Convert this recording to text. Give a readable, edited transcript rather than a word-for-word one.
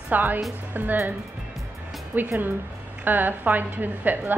size, and then we can fine tune the fit with the